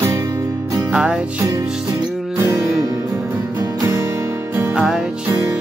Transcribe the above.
I choose to live. I choose.